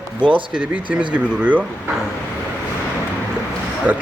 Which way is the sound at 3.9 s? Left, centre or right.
Right.